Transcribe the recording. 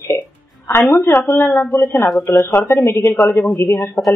আইনমন্ত্রী রতনলাল নাথ বলেছেন, আগরতলা সরকারি মেডিকেল কলেজ এবং জিবি হাসপাতাল।